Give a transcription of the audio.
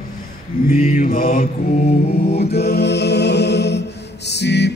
Mila kuda si.